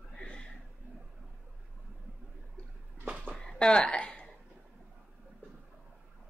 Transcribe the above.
Alright.